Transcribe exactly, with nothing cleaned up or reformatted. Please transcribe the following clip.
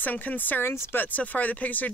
Some concerns, but so far the pigs are